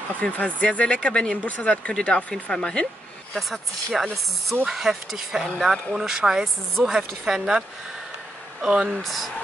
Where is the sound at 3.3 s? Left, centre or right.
Centre.